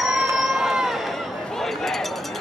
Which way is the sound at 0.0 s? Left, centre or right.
Centre.